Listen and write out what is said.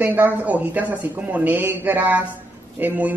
Tenga hojitas así como negras, muy